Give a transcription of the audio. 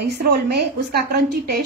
इस रोल में उसका क्रंची टेस्ट।